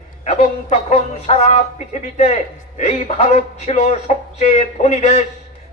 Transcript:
এবং তখন সারা পৃথিবীতে এই ভারত ছিল সবচেয়ে ধনী দেশ।